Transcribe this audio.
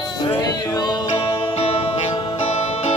Señor.